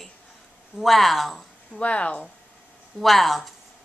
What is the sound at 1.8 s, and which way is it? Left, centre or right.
Speech, left.